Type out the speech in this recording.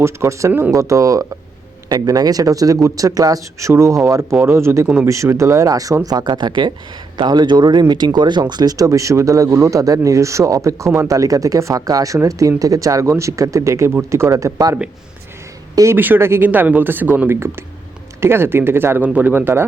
Post করছেন গত একদিন আগে, সেটা হচ্ছে যে গুচ্ছের ক্লাস শুরু হওয়ার পরও যদি কোনো বিশ্ববিদ্যালয়ের আসন ফাঁকা থাকে, তাহলে জরুরি মিটিং করে সংশ্লিষ্ট বিশ্ববিদ্যালয়গুলো তাদের নিজস্ব অপেক্ষমান তালিকা থেকে ফাঁকা আসনের 3 থেকে 4 গুণ শিক্ষার্থী ডেকে ভর্তি করাতে পারবে। এই বিষয়টাকে কিন্তু আমি বলতেছি গণবিজ্ঞপ্তি, ঠিক আছে? 3 থেকে 4 গুণ পরিমাণ তারা।